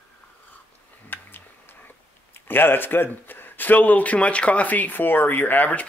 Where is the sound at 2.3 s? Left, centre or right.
Left.